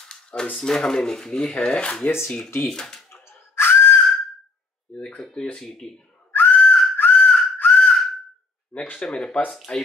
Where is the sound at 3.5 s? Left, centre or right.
Left.